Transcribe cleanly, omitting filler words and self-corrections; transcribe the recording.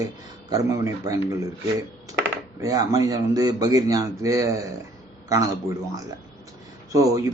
கர்ம வினை பயன்கள் இருக்குது இல்லையா? மனிதன் வந்து பகீர் ஞானத்திலே காணாத போயிடுவான் அதில். ஸோ.